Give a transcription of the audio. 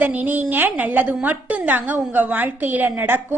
நினைங்க, நல்லது மட்டும்தாங்க உங்க வாழ்க்கையில நடக்கும்.